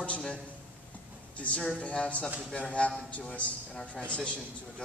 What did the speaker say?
Fortunate deserve to have something better happen to us in our transition to adulthood.